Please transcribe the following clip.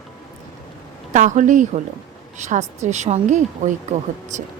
তাহলেই হলো, শাস্ত্রের সঙ্গে ঐক্য হচ্ছে।